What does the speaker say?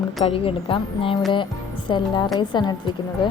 കഴുകിയെടുക്കാം. ഞാനിവിടെ സെല്ലാ റൈസാണ് എടുത്തിരിക്കുന്നത്.